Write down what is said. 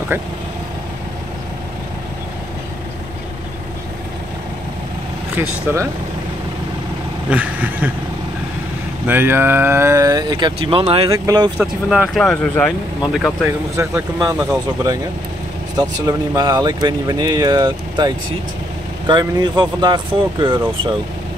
Oké. Gisteren. Nee, ik heb die man eigenlijk beloofd dat hij vandaag klaar zou zijn. Want ik had tegen hem gezegd dat ik hem maandag al zou brengen. Dus dat zullen we niet meer halen. Ik weet niet wanneer je tijd ziet. Kan je hem in ieder geval vandaag voorkeuren of zo?